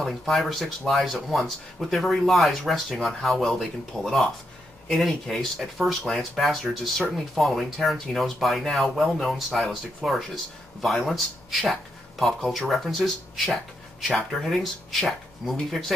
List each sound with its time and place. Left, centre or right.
0.3 s speech: centre